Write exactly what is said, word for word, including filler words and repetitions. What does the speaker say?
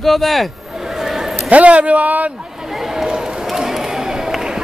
Go there. Hello, everyone.